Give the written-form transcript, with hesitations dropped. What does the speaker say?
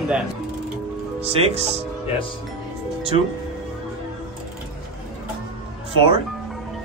Then 6. Yes. 2. 4.